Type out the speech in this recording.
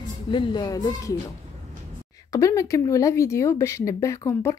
للكيلو. قبل ما نكملوا la vidéo باش ننبهكم برك.